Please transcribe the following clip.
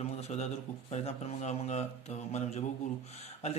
موږ سودا درکو. فار ایگزامپل موږ د مالم جبه وګورو. هلته.